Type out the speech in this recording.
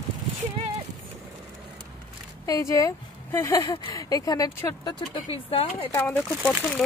এই যে এখানে ছোট্ট ছোট্ট পিৎজা, এটা আমাদের খুব পছন্দ।